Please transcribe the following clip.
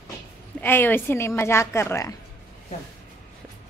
ऐ वैसे नहीं, मजाक कर रहा है।